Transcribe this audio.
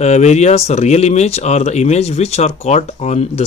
Various real image are the image which are caught on the